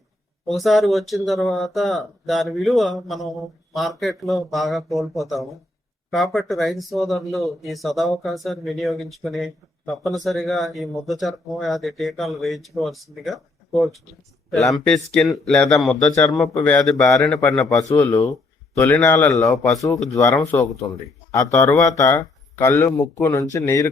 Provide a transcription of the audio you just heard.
ఒకసారి వచ్చిన తర్వాత దాని విలువ మనం మార్కెట్లో బాగా కోల్పోతాము. కాబట్టి రైతు సోదరులు ఈ సదవకాశాన్ని వినియోగించుకుని తప్పనిసరిగా ఈ ముద్ద చర్మ వ్యాధి టీకాలు వేయించుకోవాల్సిందిగా కోరుచున్నాను. లంపీ స్కిన్ లేదా ముద్ద చర్మపు వ్యాధి బారిన పడిన పశువులు తొలినాళ్లలో పశువుకు జ్వరం సోకుతుంది. ఆ తరువాత కళ్ళు, ముక్కు నుంచి నీరు.